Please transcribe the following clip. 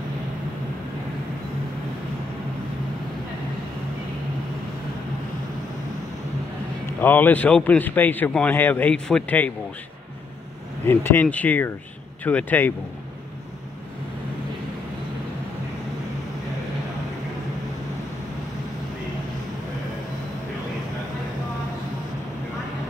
All this open space are going to have 8-foot tables and 10 chairs to a table.